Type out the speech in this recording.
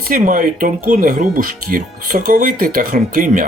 Мають тонку негрубу шкірку, соковитий та хрумкий м'ясо.